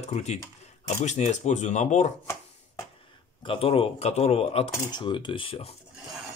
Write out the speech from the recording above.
Открутить. Обычно я использую набор, которого откручиваю, то есть все.